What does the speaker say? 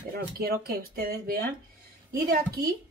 Pero quiero que ustedes vean. Y de aquí.